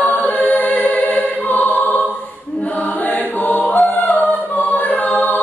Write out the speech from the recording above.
Daleko, daleko od mora.